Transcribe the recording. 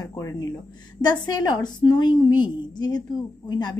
করে নিল। The sailors knowing me, যেহেতু ওই নাবিক।